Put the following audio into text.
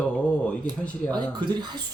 이게 현실이야. 아니 그들이 할 수.